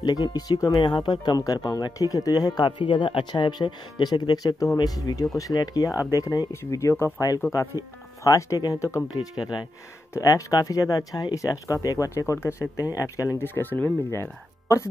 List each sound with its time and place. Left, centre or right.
0.0 s speech: left
1.4 s speech: left
6.5 s speech: left
9.4 s speech: left
10.1 s speech: left
13.4 s speech: left
14.1 s speech: left